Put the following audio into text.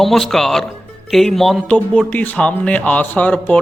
নমস্কার। এই মন্তব্যটি সামনে আসার পর।